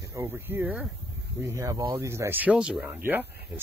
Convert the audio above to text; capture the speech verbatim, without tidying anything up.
And over here, we have all these nice hills around you. And